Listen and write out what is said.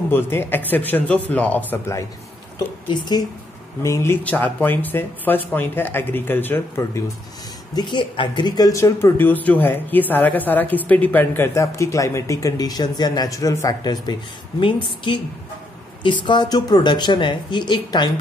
बोलते हैं exceptions of law of supply. तो इसके मेनली चार पॉइंट्स हैं। फर्स्ट पॉइंट है एग्रीकल्चरल प्रोड्यूस। देखिए एग्रीकल्चरल प्रोड्यूस जो है ये सारा का सारा किस पे डिपेंड करता है, आपकी क्लाइमेटिक कंडीशंस या नेचुरल फैक्टर्स पे। मींस कि इसका जो प्रोडक्शन है ये एक टाइम